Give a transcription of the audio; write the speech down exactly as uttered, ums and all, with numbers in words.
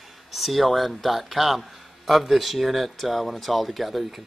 C O N dot com of this unit uh, when it's all together. You can